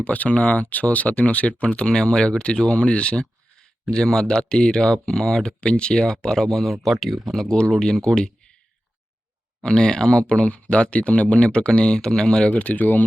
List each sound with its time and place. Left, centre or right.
0.0 s speech: left
1.6 s speech: centre
7.4 s speech: centre
9.6 s speech: centre
12.5 s speech: left